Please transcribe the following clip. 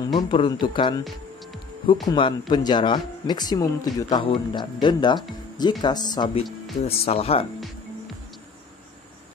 Memperuntukkan hukuman penjara maksimum 7 tahun dan denda jika sabit kesalahan.